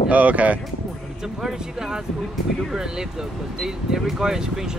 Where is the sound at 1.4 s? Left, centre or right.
Centre.